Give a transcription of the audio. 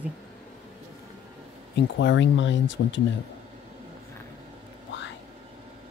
Inquiring minds want to know. Why?